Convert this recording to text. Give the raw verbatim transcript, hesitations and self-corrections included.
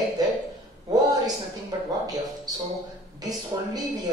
Like that, O R is nothing but what? F. So this only we